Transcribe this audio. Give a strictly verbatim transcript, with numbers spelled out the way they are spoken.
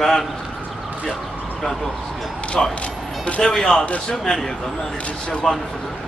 Grand, yeah, granddaughters again. Sorry. But there we are, there's so many of them, and it is so wonderful that